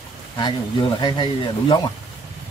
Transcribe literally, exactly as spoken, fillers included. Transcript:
Hai cái một dương là thấy thấy đủ vốn rồi.